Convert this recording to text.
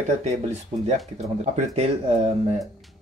Table spoon දෙකක් විතර හොඳට අපිට තෙල්.